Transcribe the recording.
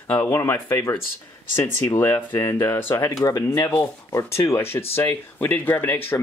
One of my favorites since he left, and so I had to grab a Neville, or two, I should say. We did grab an extra